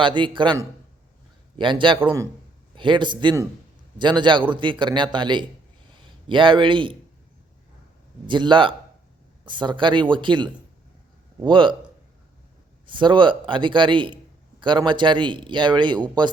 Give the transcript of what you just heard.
प्राधिकरण यांच्याकडून एड्स दिन जनजागृती करण्यात आले. यावेळी जिल्हा सरकारी वकील व सर्व अधिकारी कर्मचारी यावेळी उपस्थित.